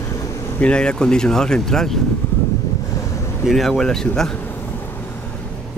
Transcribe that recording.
Tiene aire acondicionado central. Tiene agua en la ciudad.